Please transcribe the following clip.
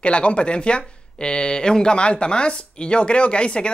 Que la competencia. Es un gama alta más y yo creo que ahí se queda.